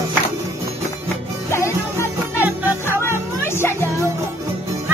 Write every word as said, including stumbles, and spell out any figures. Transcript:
Kay runakunaqa qhawamushallawan.